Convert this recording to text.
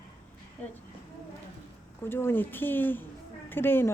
꾸준히 티 트레이너.